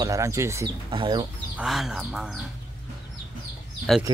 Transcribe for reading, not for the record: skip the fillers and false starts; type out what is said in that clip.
La gran chucha, sí. A ver, a la madre. Es que.